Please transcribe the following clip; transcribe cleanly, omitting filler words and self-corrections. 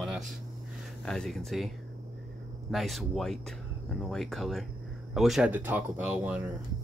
1S, as you can see. Nice white and the white color. I wish I had the Taco Bell one or